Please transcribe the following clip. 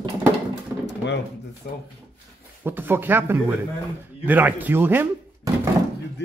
Well, that's all. What the fuck happened with it? Man. Did I kill him? You